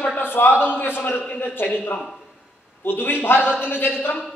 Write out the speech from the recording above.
സ്വാതന്ത്ര്യ സമരത്തിന്റെ ചരിത്രം, പൊതുവിൽ ഭാരതത്തിന്റെ ചരിത്രം.